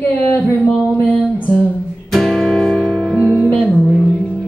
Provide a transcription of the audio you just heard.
Every moment of memory.